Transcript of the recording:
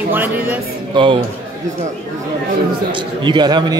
You want to do this? Oh. You got how many?